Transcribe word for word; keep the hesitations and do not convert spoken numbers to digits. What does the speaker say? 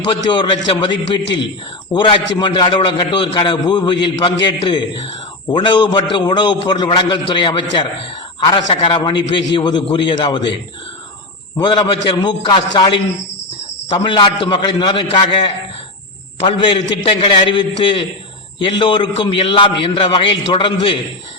முப்பத்தி ஒரு லட்சம் மதிப்பீட்டில் ஊராட்சி மன்ற அலுவலகம் கட்டுவதற்கான பூமி பூஜையில் பங்கேற்று உணவு மற்றும் உணவுப் பொருள் வழங்கல் துறை அமைச்சர் அர. சக்கரபாணி பேசியபோது கூறியதாவது: முதலமைச்சர் மு க ஸ்டாலின் தமிழ்நாட்டு மக்களின் நலனுக்காக பல்வேறு திட்டங்களை அறிவித்து எல்லோருக்கும் எல்லாம் என்ற வகையில் தொடர்ந்து.